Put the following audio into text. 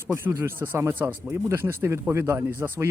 Розповсюджуєш це саме царство і будеш нести відповідальність за свої.